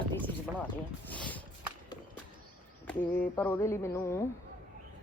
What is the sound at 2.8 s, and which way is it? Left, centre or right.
Speech, centre.